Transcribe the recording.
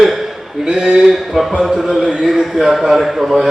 ಇಡೀ ಪ್ರಪಂಚದಲ್ಲಿ ಈ ರೀತಿಯ ಕಾರ್ಯಕ್ರಮ.